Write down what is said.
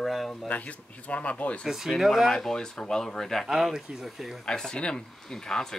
Around, like, Nah, he's one of my boys. He's been Does he know one of my that? boys for well over a decade. I don't think he's okay with that. I've seen him in concert.